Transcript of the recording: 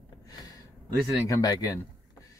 At least it didn't come back in.